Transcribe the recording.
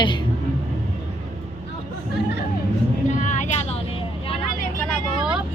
อย่ารอเลยอย่ารอเลยก็ระบบ